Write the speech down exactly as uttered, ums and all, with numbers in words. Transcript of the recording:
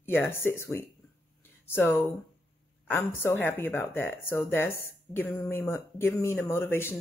Yeah, six week. So I'm so happy about that. So that's giving me, giving me the motivation.